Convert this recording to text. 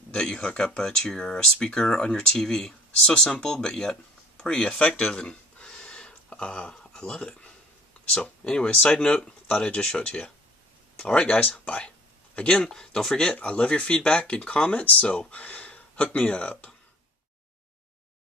that you hook up to your speaker on your TV. So simple, but yet pretty effective, and I love it. So anyway, side note, thought I'd just show it to you. Alright guys, bye. Again, don't forget, I love your feedback and comments, so hook me up.